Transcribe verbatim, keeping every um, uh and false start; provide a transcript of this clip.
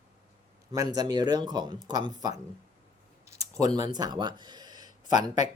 มันจะมีเรื่องของความฝัน คนวันเสาร์อะ ฝันแ